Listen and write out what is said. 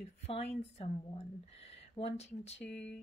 Find someone, wanting to